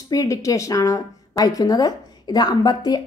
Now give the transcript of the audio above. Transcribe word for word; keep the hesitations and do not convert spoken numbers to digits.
Speed ഡിക്റ്റേഷനാണ് വായിക്കുന്നത്. ഇത് അമ്പത്തി.